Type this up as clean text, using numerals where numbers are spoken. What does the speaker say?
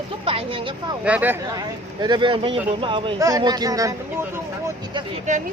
ซุปปลาแห้งจะเฝ้า เดี๋ยวเดี๋ยวไปเอาไปญี่ปุ่นมาเอาไปสู้หมูกินกัน หมูทุ่งหมูกินจะสุดแดง.